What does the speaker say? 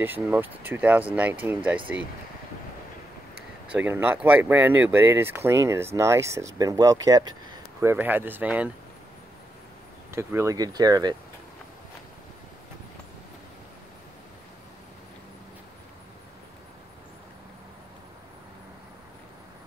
Most of the 2019s I see. So, you know, not quite brand new, but it is clean, it is nice, it's been well kept. Whoever had this van took really good care of it.